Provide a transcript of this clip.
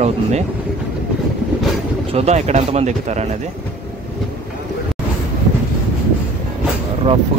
అవుతుంది. చూద్దాం ఇక్కడ ఎంతమంది ఎక్కుతారు అనేది. రఫ్గా.